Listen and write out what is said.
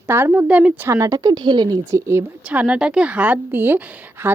তার মধ্যে আমি ছানাটাকে ঢেলে নিয়েছি। এবার ছানাটাকে হাত দিয়ে।